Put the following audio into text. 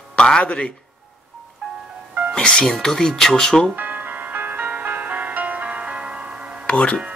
Padre, me siento dichoso por